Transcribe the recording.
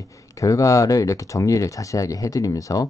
결과를 이렇게 정리를 자세하게 해드리면서.